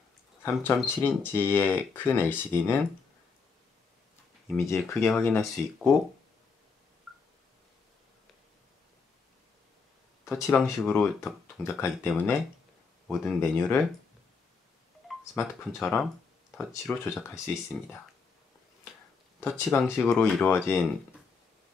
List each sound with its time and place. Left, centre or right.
0.4 s speech: centre
4.5 s speech: centre
10.4 s speech: centre
15.3 s speech: centre
19.4 s speech: centre